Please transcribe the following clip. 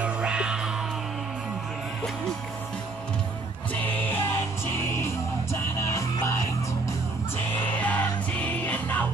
Around. TNT, dynamite, TNT, and I.